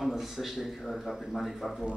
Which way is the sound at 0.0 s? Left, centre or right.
Centre.